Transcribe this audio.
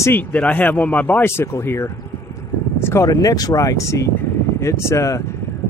Seat that I have on my bicycle here, it's called a Nexride seat. It's a